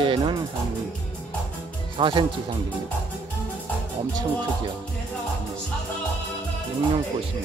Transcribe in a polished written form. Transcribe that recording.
는 한 4cm 이상 됩니다. 엄청 크죠. 용연꽃입니다.